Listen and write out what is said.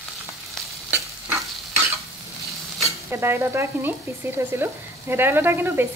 ভেদাইলতাখিনি পিচি থৈছিলোঁ। ভেদাইলতা কিন্তু বেছি।